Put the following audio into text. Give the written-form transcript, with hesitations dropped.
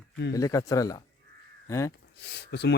വലിയ കച്ചറല്ല.